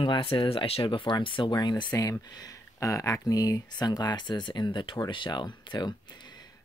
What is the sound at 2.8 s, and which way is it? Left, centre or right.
Speech, left.